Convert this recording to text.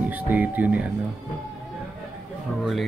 Statue ni ano, Our.